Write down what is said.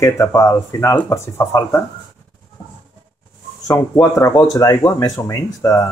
Miqueta pel final, per si fa falta. Són 4 gots d'aigua, més o menys, de